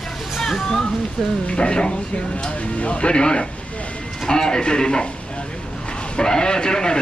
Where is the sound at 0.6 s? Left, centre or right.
Centre.